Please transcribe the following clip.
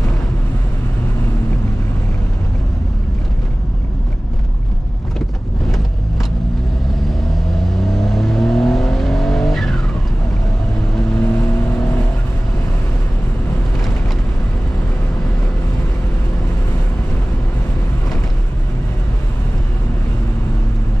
(no speech)